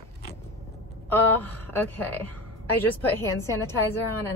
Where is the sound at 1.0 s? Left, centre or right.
Centre.